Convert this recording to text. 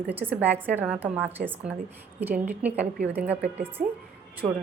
ఇది వచ్చేసి back side రన్నర్తో mark చేసుకున్నది. ఈ రెండింటిని కలిపి ఈ విధంగా పెట్టేసి చూడండి.